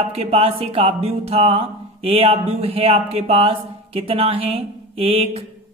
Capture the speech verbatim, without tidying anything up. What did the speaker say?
आपके पास एक आव्यूह था, ए आव्यूह है आपके पास, कितना है एक।